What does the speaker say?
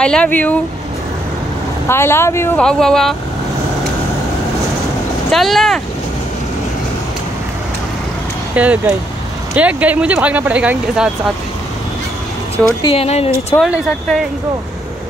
I love you, I love you भाऊ बाबा, चल ना। फिर गई, एक गई, मुझे भागना पड़ेगा इनके साथ साथ। छोटी है ना, इन्हें छोड़ नहीं सकते इनको।